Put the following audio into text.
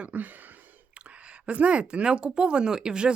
Ви знаєте, не окуповану і вже.